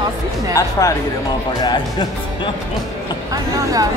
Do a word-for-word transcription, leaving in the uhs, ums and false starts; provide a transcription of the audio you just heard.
Y'all seen that. I tried to get that motherfucker out. I know y'all.